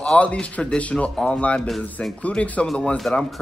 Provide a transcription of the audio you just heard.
All these traditional online businesses, including some of the ones that I'm